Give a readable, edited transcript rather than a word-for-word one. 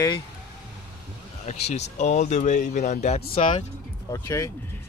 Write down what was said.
Actually, it's all the way even on that side. Okay.